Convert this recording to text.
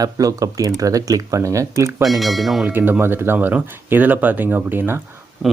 ஆப்லாக் அப்படின்றத கிளிக் பண்ணுங்கள். கிளிக் பண்ணிங்க அப்படின்னா உங்களுக்கு இந்த மாதிரி தான் வரும். இதில் பார்த்தீங்க அப்படின்னா